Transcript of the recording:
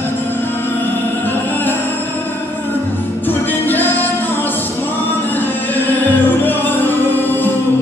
Kurdên gel asman e.